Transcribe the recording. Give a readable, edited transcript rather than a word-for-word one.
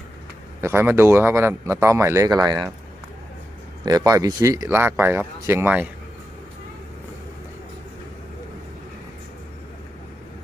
เดี๋ยวค่อยมาดูนะครับว่าน้าต้อมหมายเลขอะไรนะครับ เดี๋ยวปล่อยพิชิลากไปครับ เชียงใหม่